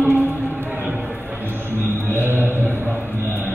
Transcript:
بسم الله الرحمن.